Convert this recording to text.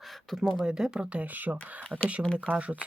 Тут мова йде про те, що вони кажуть.